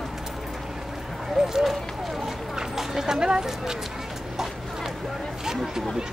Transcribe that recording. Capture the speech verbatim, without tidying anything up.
Chceš tam vylez?